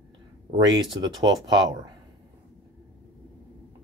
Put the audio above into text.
raised to the 12th power.